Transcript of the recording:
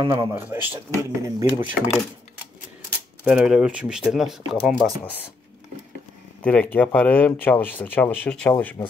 Anlamam arkadaşlar. 1 milim, 1,5 milim. Ben öyle ölçüm işlerine kafam basmaz. Direkt yaparım. Çalışırsa çalışır, çalışmaz.